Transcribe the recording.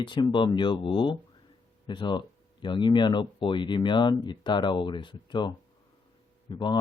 침범 여부, 그래서 0이면 없고 1이면 있다라고 그랬었죠. 유방암.